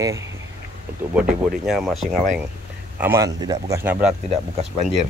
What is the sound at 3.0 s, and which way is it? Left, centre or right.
Speech, centre.